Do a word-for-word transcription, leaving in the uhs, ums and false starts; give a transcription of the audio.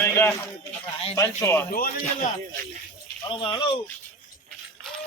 પાંચસો. હાલો.